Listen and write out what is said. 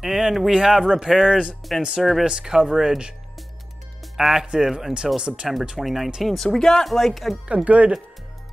And we have repairs and service coverage active until September 2019. So we got like a good